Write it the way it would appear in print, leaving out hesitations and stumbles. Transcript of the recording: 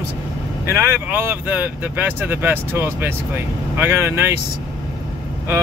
And I have all of the best of the best tools, basically. I got a nice